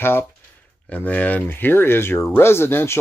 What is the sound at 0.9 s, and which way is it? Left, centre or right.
Speech, left.